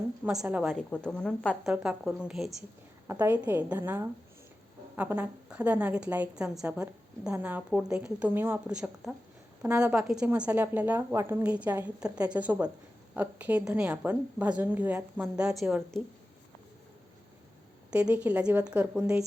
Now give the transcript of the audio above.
मसाला बारीक होतो, म्हणून पातळ काप करून घ्यायचे. आता इथे धना आपण अख्खा धना घेतला एक चमचाभर. धना पूड देखील तुम्ही वापरू शकता, पण आता बाकीचे मसाले आपल्याला वाटून घ्यायचे आहेत, तर त्याच्यासोबत अख्खे धने आपण भाजून घेऊयात मंद आचेवरती. ते देखील अजिबात करपून द्यायचे.